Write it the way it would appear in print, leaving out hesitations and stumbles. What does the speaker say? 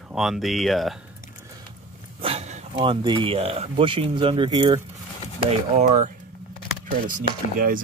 On the bushings under here. They are, try to sneak you guys